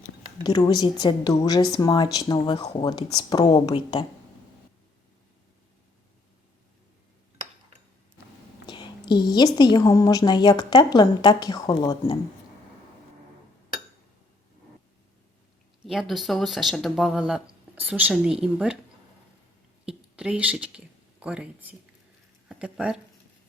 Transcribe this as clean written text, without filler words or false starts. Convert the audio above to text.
Друзі, це дуже смачно виходить, спробуйте. І їсти його можна як теплим, так і холодним. Я до соуса ще додала сушений імбир і трішечки кориці. А тепер